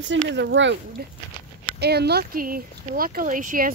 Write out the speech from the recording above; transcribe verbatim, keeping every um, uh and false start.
Into the road. And lucky, luckily she has